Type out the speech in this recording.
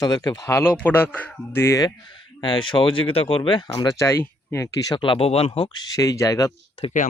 আপনাদেরকে ভালো প্রোডাক্ট দিয়ে সহযোগিতা করবে। আমরা চাই কৃষক লাভবান হোক, সেই জায়গা থেকে।